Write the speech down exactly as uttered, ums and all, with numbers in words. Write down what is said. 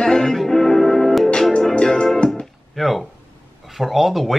Baby. Yeah. Yo, for all the weight.